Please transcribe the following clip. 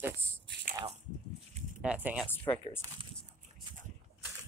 This. Ow. That thing has prickers.